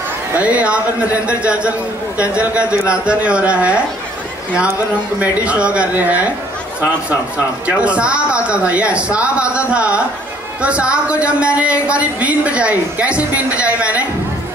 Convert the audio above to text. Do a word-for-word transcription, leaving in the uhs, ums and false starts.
भाई यहाँ पर नरेंद्र चंचल चंचल का जगराता नहीं हो रहा है, यहाँ पर हम कॉमेडी शो कर रहे हैं। सांप सांप सांप क्या हुआ? तो सांप आता था, यस सांप आता था। तो सांप को जब मैंने एक बार बीन बजाई, कैसे बीन बजाई मैंने?